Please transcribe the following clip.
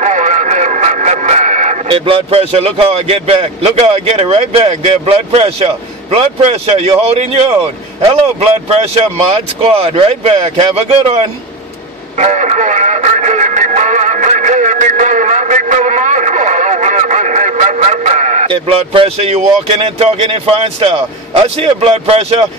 Hey, blood pressure, look how I get back. Look how I get it right back there, blood pressure. Blood pressure, you're holding your own. Hello, blood pressure, Mod Squad, right back. Have a good one. Hey, blood pressure, you walking and talking in fine style. I see your blood pressure.